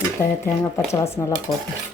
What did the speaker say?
தேங்காய் பச்சை வாசனைலாம் போட்டு.